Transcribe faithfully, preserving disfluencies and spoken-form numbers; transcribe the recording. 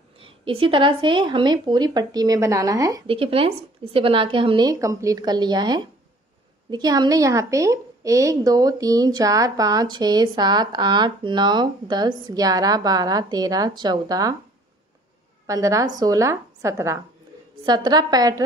इसी तरह से हमें पूरी पट्टी में बनाना है। देखिए फ्रेंड्स, इसे बना के हमने कंप्लीट कर लिया है। देखिए हमने यहाँ पे एक दो तीन चार पाँच छः सात आठ नौ दस ग्यारह बारह तेरह चौदह पंद्रह सोलह सत्रह सत्रह पैटर्न।